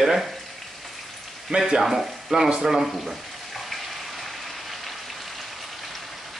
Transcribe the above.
Mettiamo la nostra lampuga.